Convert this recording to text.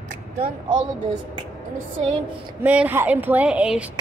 Done all of this in the same Manhattan Plan A.